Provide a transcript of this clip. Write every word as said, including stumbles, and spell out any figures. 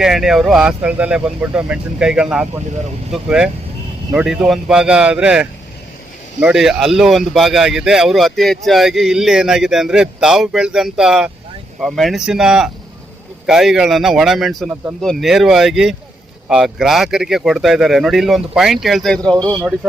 ಎಣ್ಣೆ ಅವರು ಆ ಸ್ಥಳದಲ್ಲೇ ಬಂದ್ಬಿಟ್ಟು ಮೆಣಸಿನಕಾಯಿಗಳನ್ನ ಹಾಕೊಂಡಿದ್ದಾರೆ ಉದ್ದಕ್ಕೂ. ನೋಡಿ, ಇದು ಒಂದು ಭಾಗ ಆದ್ರೆ ನೋಡಿ, ಅಲ್ಲೂ ಒಂದು ಭಾಗ ಆಗಿದೆ. ಅವರು ಅತಿ ಹೆಚ್ಚಾಗಿ ಇಲ್ಲಿ ಏನಾಗಿದೆ ಅಂದ್ರೆ, ತಾವು ಬೆಳೆದಂತ ಮೆಣಸಿನ ಕಾಯಿಗಳನ್ನ, ಒಣ ಮೆಣಸನ್ನ ತಂದು ನೇರವಾಗಿ ಆ ಗ್ರಾಹಕರಿಗೆ ಕೊಡ್ತಾ ಇದ್ದಾರೆ. ನೋಡಿ, ಇಲ್ಲಿ ಒಂದು ಪಾಯಿಂಟ್ ಹೇಳ್ತಾ ಇದ್ರು ಅವರು. ನೋಡಿ ಸರ್.